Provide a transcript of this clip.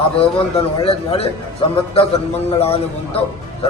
ಆ ಭಗವಂತನ ಒಳ್ಳೇದು ಮಾಡಿ ಸಮಸ್ತ ಸನ್ಮಂಗಳಾನುವಂತು.